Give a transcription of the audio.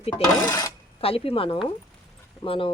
కలిపి మనం.